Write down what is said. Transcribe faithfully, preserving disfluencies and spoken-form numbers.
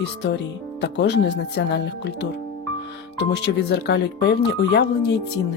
Історії та кожної з національних культур, тому що відзеркалюють певні уявлення й цінності.